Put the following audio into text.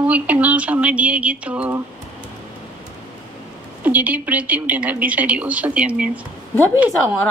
Kenal sama dia gitu. Jadi berarti udah nggak bisa diusut ya, Miss? Nggak bisa, orang.